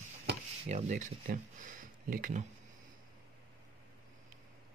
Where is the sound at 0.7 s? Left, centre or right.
Right.